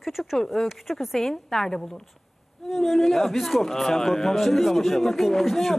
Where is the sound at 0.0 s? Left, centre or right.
Centre.